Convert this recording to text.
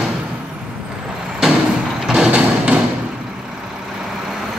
(no speech)